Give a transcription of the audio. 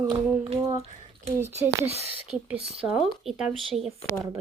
Кондитерський пісок, і там ще є форма.